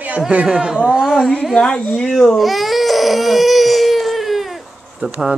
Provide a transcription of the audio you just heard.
Oh, he got you. The pond.